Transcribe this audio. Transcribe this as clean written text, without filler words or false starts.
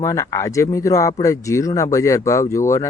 આજે મિત્રો આપણે જીરુના બજાર ભાવ જોવાના.